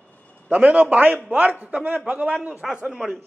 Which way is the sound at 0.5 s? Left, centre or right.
Right.